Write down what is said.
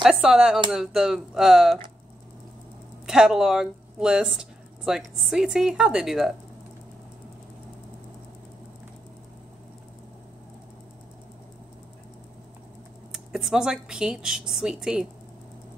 I saw that on the catalog list. It's like, sweet tea? How'd they do that? It smells like peach sweet tea.